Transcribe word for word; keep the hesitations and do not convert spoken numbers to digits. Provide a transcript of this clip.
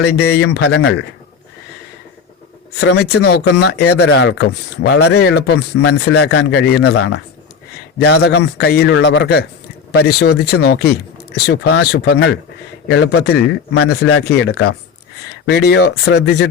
ന്റെയും ഫലങ്ങൾ ശ്രമിച്ചു നോക്കുന്ന ഏതൊരാൾക്കും വളരെ എളുപ്പം മനസ്സിലാക്കാൻ കഴിയുന്നതാണ്. ജാതകം കയ്യിലുള്ളവർക്ക് പരിശോധിച്ച് നോക്കി ശുഭാശുഭങ്ങൾ എളുപ്പത്തിൽ മനസ്സിലാക്കിയെടുക്കാം. വീഡിയോ ശ്രദ്ധിച്ചിട്ട്.